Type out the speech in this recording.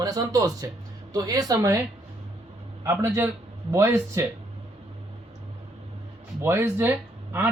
મને સંતોષ છે. તો એ સમયે આપણે જે બોયઝ છે, બોયઝ જે 8.